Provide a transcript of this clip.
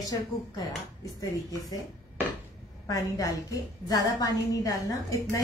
Pressure cook करा इस तरीके से पानी डाल के, ज्यादा पानी नहीं डालना, इतना।